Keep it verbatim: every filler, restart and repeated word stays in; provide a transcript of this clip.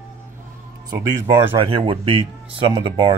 So these bars right here would be some of the bars.